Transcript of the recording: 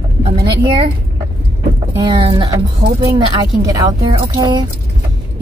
A minute here, and I'm hoping that I can get out there okay.